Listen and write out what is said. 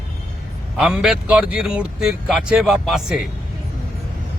আম্বেদকরজির মূর্তির কাছে বা পাশে।